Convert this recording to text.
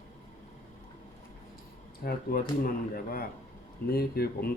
ถ้าตัวที่มันแบบว่านี่คือผม